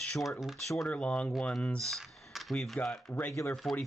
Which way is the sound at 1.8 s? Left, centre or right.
Centre.